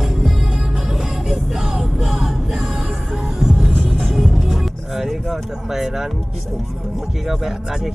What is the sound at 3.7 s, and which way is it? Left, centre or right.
Music, right.